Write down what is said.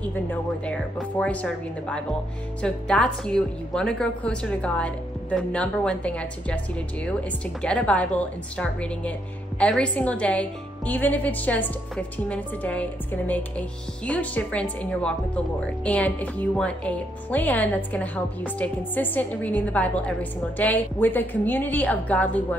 Even know were there before I started reading the Bible. So if that's you, you want to grow closer to God, the number one thing I'd suggest you to do is to get a Bible and start reading it every single day. Even if it's just 15 minutes a day, it's going to make a huge difference in your walk with the Lord. And if you want a plan that's going to help you stay consistent in reading the Bible every single day with a community of godly women,